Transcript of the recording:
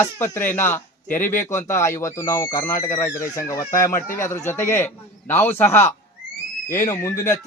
ಆಸ್ಪತ್ರೆಯನ್ನ ತೆರಿಬೇಕು ಅಂತ ಇವತ್ತು ನಾವು ಕರ್ನಾಟಕ ರಾಜ್ಯ ರೈತ ಸಂಘ ಒತ್ತಾಯ ಮಾಡ್ತೀವಿ. ಅದ್ರ ಜೊತೆಗೆ ನಾವು ಸಹ ಏನು ಮುಂದಿನ.